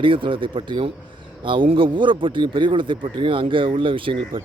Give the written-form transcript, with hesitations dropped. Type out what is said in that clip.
நடிகர் திலகத்தை பற்றியும் உங்கள் ஊரை பற்றியும் பெரியகுளத்தை பற்றியும் அங்கே உள்ள விஷயங்கள் பற்றி.